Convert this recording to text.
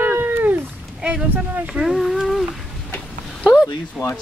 Hey, don't step on my shoe. Please watch.